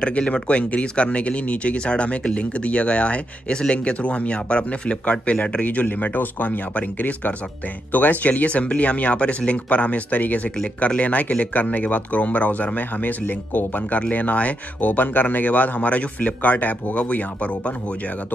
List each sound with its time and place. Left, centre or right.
0.0 s speech: left